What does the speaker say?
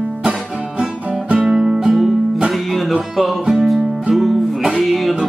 Ouvrir nos portes, ouvrir nos